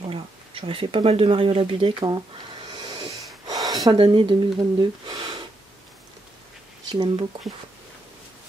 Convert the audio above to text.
Voilà, j'aurais fait pas mal de Mariola Budek en fin d'année 2022. Je l'aime beaucoup.